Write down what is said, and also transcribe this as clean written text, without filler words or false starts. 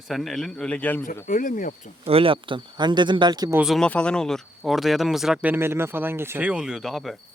Senin elin öyle gelmiyordu. Sen öyle mi yaptın? Öyle yaptım. Hani dedim belki bozulma falan olur. Orada ya da mızrak benim elime falan geçer. Şey oluyordu abi.